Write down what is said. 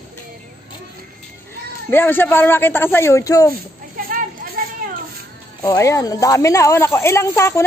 Biya mo siya para makita ka sa YouTube. Oh, ayan. Ang dami na. Oh, nako. Ilang sako na?